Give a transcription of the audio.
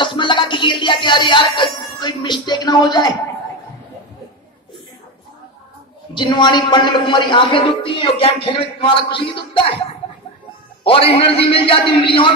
चश्मा लगा के खेल लिया कि अरे यार कोई मिस्टेक ना हो जाए। जिनवाणी पढ़ने में तुम्हारी आंखें दुखती हैं और गेम खेलने में तुम्हारा कुछ नहीं दुखता है, और एनर्जी मिल जाती, उंगलियां और।